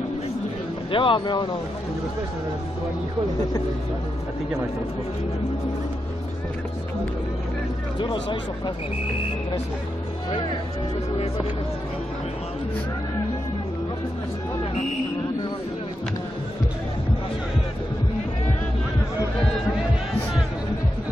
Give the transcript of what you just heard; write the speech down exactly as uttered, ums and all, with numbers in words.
Kde máme ono? Nebezpečné, to ani nikoli. A ty kde máš trošku? Ďuro sa išiel prezliecť. Kreslo.